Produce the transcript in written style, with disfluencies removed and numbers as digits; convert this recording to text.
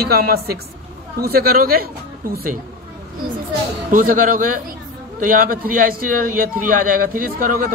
6, 2 से करोगे, 2 से करोगे तो यहाँ पे 3 आई, ये 3 आ जाएगा, 3 से करोगे तो।